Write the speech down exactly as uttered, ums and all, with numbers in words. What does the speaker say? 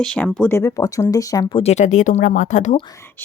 Shampoo দেবে, পছন্দের shampoo যেটা দিয়ে তোমরা মাথা ধো।